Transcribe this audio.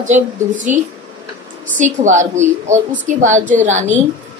जब दूसरी सिख वार हुई और उसके बाद जो रानी